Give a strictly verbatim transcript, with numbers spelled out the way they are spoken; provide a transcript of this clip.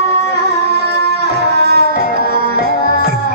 (no speech)